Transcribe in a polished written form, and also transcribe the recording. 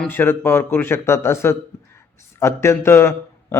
शरद पवार करू शकतात असं अत्यंत.